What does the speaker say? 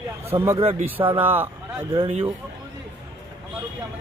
સમગ્ર ડીસાના અગ્રણીઓ.